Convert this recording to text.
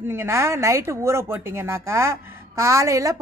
இருந்தீங்கன்னா நைட்டு ஊற போட்டிங்கனாக்கா காலையில்.